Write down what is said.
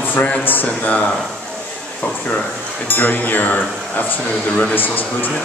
Friends, and hope you're enjoying your afternoon at the Renaissance Hotel.